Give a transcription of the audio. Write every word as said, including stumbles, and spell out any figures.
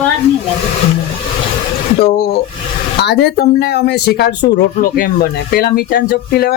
તો આજે તમને અમે શીખાડશું રોટલો કેમ બને. પેલા મીઠાની ચપટી લેવા.